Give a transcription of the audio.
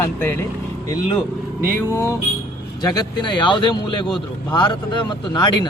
ಅಂತ ಹೇಳಿ. ಇಲ್ಲೂ ನೀವು ಜಗತ್ತಿನ ಯಾವುದೇ ಮೂಲೆಗೆ ಹೋದ್ರು ಭಾರತದ ಮತ್ತು ನಾಡಿನ.